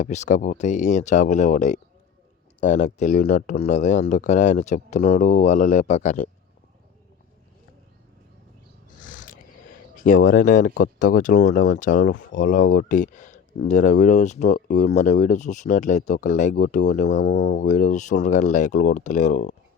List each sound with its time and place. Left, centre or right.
0.0 s speech: left
9.0 s a sound: left
10.0 s speech: left